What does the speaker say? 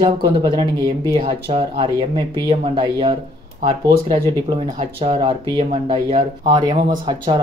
ஜாப்க்கு வந்து பார்த்தீங்கன்னா நீங்கள் MBA HR or MA PM and IR or post graduate diploma in HR or PM and IR or MMS HR.